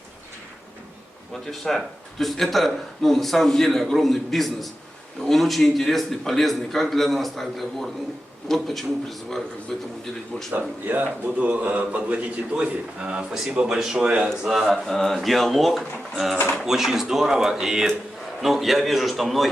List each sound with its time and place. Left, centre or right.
1.3 s a man's voice: centre
10.8 s a man's voice: right; by 14.8 s centre
14.8 s a man's voice: centre